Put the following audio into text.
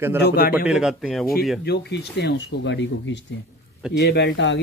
के अंदर आप जो पट्टी लगाते हैं वो भी है, जो खींचते हैं उसको, गाड़ी को खींचते हैं। ये बेल्ट आ गई।